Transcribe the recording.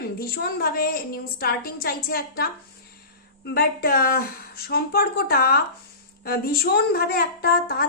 ভীষণভাবে new starting চাইছে একটা, বাট সম্পর্কটা ভীষণভাবে একটা তার।